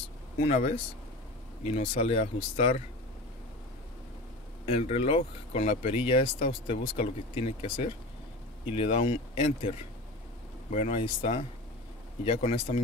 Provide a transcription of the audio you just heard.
Una vez y nos sale a ajustar el reloj. Con la perilla esta usted busca lo que tiene que hacer y le da un enter. Bueno, ahí está. Y ya con esta misma